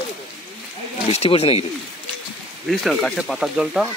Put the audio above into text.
বৃষ্টি পড়ছে নাকি? বুঝিস না, গাছের পাতার জলটা।